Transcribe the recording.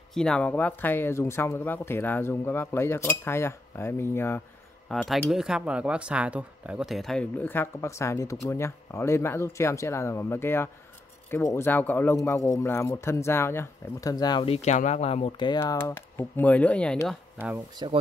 Khi nào mà các bác thay dùng xong thì các bác có thể là dùng, các bác lấy ra các bác thay ra. Đấy, mình thay lưỡi khác và các bác xài thôi. Đấy, có thể thay được lưỡi khác các bác xài liên tục luôn nhá. Đó, lên mã giúp cho em sẽ là một cái bộ dao cạo lông bao gồm là một thân dao nhá. Đấy, một thân dao đi kèm bác là một cái hộp 10 lưỡi này nữa, là sẽ có.